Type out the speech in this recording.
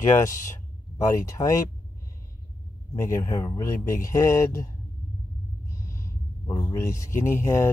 Adjust body type. Make it have a really big head or a really skinny head.